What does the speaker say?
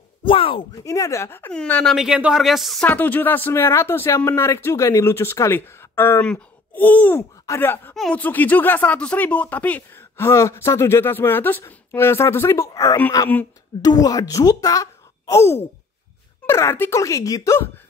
Wow, ini ada Nanami Kento harganya 1.900.000 yang menarik juga nih, lucu sekali. Ada Mutsuki juga 100.000, tapi 1.900.000, 100.000, 2 juta. Oh, berarti kalau kayak gitu